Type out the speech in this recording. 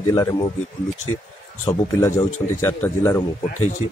ଜିଲ୍ଲାରେ ମୁଁ ବି ବୁଲୁଛି, ସବୁ ପିଲା ଯାଉଛନ୍ତି, 4ଟା ଜିଲ୍ଲାରେ ମୁଁ ପଠେଇଛି।